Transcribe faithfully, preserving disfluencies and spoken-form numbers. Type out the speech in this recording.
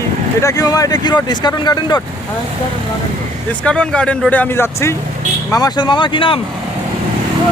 এটা কি মামা, এটা কি road? Eskaton garden road. Eskaton garden রোডে আমি যাচ্ছি মামার সাথে। মামা কি নাম?